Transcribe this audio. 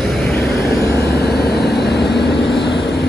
(no speech)